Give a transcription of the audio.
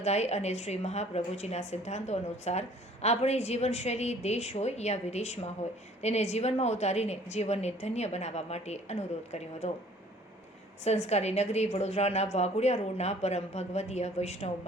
અને શ્રી મહાપ્રભુજીના સિદ્ધાંતો અનુસાર આપણી જીવનશૈલી દેશ હોય યા વિદેશમાં હોય, તેને જીવનમાં ઉતારીને જીવનને ધન્ય બનાવવા માટે અનુરોધ કર્યો હતો. સંસ્કારી નગરી વડોદરાના વાઘોડિયા રોડના પરમ ભગવદીય વૈષ્ણવ.